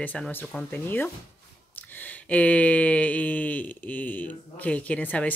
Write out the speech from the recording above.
Nuestro contenido y que quieren saber.